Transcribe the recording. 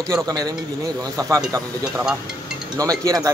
Quiero que me den mi dinero en esa fábrica donde yo trabajo. No me quieran dar.